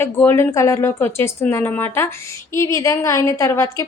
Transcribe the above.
Golden కలర్లోకి వచ్చేస్తుంది అన్నమాట. ఈ విధంగా అయిన తర్వాతకి.